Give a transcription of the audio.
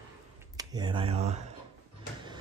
Yeah, they are.